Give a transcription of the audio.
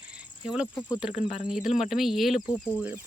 எவ்வளோ பூ பூத்துருக்குன்னு பாருங்கள். இதில் மட்டுமே 7 பூ.